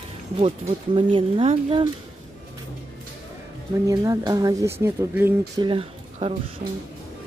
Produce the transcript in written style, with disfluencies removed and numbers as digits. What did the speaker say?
Вот мне надо. Мне надо. Ага, здесь нет удлинителя хорошего.